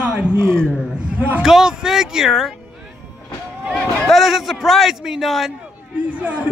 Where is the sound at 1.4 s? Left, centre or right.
Centre.